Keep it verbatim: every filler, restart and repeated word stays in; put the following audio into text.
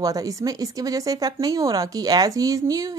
हुआ था। इसमें इसकी वजह से इफेक्ट नहीं हो रहा कि as he is new.